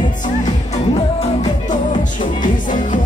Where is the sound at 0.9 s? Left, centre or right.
Left.